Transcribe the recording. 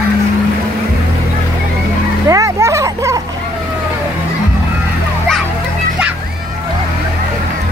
Dek, dek, dek.